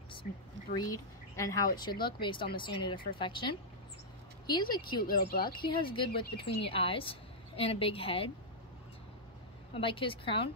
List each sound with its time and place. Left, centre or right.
0.3 s speech: left
0.7 s speech: centre
5.0 s speech: left
5.5 s speech: centre
9.8 s speech: centre